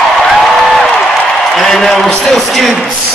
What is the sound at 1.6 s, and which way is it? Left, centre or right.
A man's voice, centre.